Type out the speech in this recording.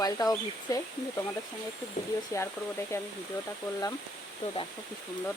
মোবাইলটাও ভিজছে, কিন্তু তোমাদের সঙ্গে একটু ভিডিও শেয়ার করবো দেখে আমি ভিডিওটা করলাম। তো দেখো কি সুন্দর।